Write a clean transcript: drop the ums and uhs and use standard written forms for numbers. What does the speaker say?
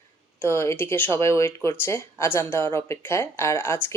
তো এদিকে সবাই ওয়েট করছে আজান দেওয়ার অপেক্ষায়। আর আজকে।